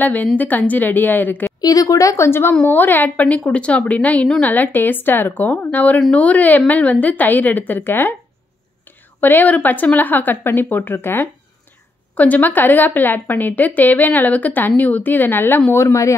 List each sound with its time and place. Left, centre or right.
0.0 s a woman's voice: left
1.6 s a woman's voice: left
2.5 s a woman's voice: centre
9.2 s a woman's voice: left
15.7 s speech: left